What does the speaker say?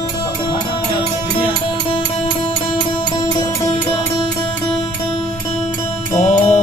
Oh.